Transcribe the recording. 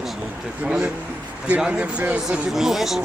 Ти мене вже затягнув.